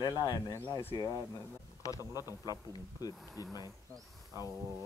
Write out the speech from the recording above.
ลายๆ เนี่ย ลายเสือ เราต้องปรับปรุงพื้นดินใหม่ ครับ เอา